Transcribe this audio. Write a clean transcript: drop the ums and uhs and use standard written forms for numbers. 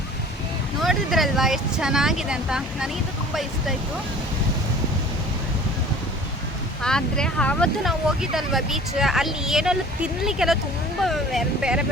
ನೋಡಿದ್ರಲ್ವಾ ಎಷ್ಟು ಚೆನ್ನಾಗಿದೆ ಅಂತ? ನನಗಿಂತೂ ತುಂಬ ಇಷ್ಟ ಆಯಿತು. ಆದರೆ ಆವತ್ತು ನಾವು ಹೋಗಿದ್ದಲ್ವ ಬೀಚ್, ಅಲ್ಲಿ ಏನೆಲ್ಲ ತಿನ್ನಲಿಕ್ಕೆಲ್ಲ ತುಂಬ ಬೇರೆ.